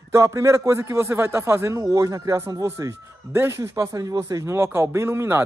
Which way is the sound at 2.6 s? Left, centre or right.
Right.